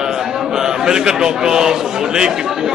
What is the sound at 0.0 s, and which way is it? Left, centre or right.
A man's voice, centre.